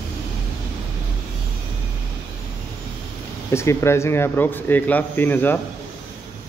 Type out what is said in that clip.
इसकी प्राइसिंग है अप्रोक्स 1,03,000।